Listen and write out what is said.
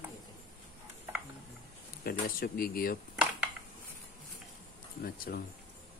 Kada asup gigi yop. Macam.